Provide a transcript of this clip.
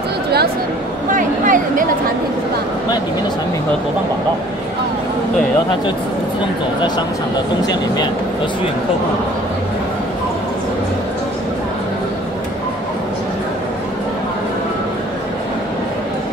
这个主要是卖里面的产品是吧？卖里面的产品和投放广告。对，然后它就自动走在商场的动线里面和吸引客户。